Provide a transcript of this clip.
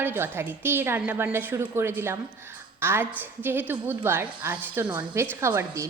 যথারীতি রান্নাবান্না শুরু করে দিলাম। আজ যেহেতু বুধবার, আজ তো ননভেজ খাওয়ার দিন।